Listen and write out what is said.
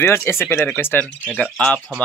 Viewers, इससे पहले request है, अगर आप हमारे।